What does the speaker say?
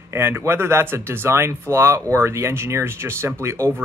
And whether that's a design flaw or the engineers just simply over